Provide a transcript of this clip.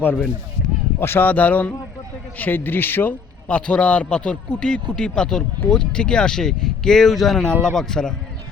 পারবেন। অসাধারণ সেই দৃশ্য, পাথর আর পাথর, কোটি কোটি পাথর কোথ থেকে আসে কেউ জানে না আল্লাহ পাক ছাড়া।